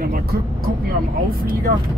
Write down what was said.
Mal gucken am Auflieger.